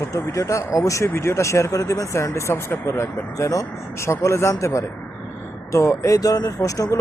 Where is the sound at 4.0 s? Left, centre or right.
Left.